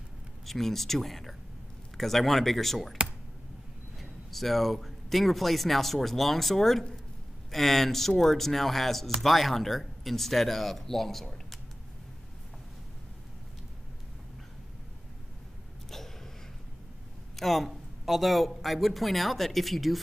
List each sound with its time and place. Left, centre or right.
0.5 s speech: centre
4.0 s speech: centre
17.4 s speech: centre